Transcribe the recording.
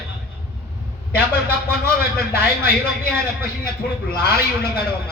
Table કાપવાનું આવે એટલે ડાયમાં હીરો બિહારે, પછી અહીંયા થોડુંક લાળિયું લગાડવામાં.